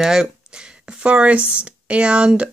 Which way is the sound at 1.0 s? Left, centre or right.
Right.